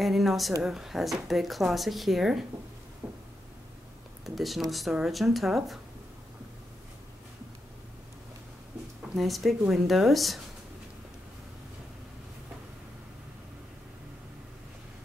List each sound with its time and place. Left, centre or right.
0.0 s speech: centre
3.0 s a sound: centre
4.4 s speech: centre
9.1 s speech: centre